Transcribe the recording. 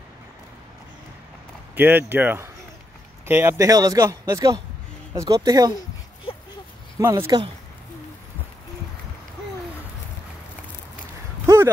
Good girl. Okay, up the hill. Let's go. Let's go. Let's go up the hill. Come on, let's go. Whew, that